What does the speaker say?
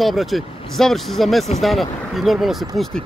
Saobraćaj, završi se za mesec dana i normalno se pusti.